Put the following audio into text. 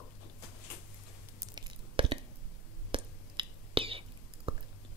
35.